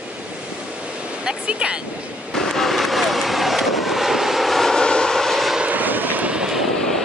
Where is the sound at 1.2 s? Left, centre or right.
Right.